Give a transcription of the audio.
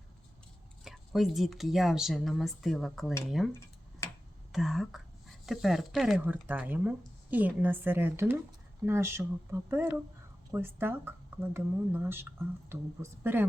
Ось, дітки, я вже намастила клеєм. Так, тепер перегортаємо і на середину нашого паперу ось так кладемо наш автобус. Беремо.